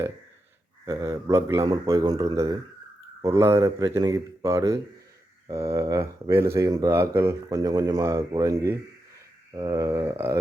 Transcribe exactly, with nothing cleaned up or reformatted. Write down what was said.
Black இல்லாமல் போய் கொண்டிருந்தது. பொருளாதார பிரச்சனைக்கு பிற்பாடு வேலை செய்கின்ற ஆட்கள் கொஞ்சம் கொஞ்சமாக குறைஞ்சி.